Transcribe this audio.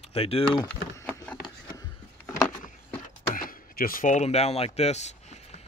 They do. Just fold them down like this.